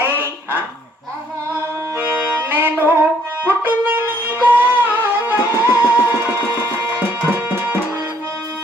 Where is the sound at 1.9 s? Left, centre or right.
Right.